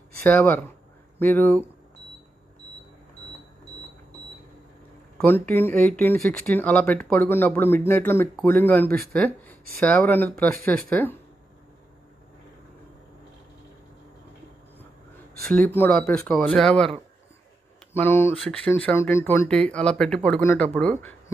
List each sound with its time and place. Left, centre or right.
0.3 s speech: centre
5.1 s a sound: centre
5.5 s speech: centre
15.3 s speech: centre
18.3 s speech: centre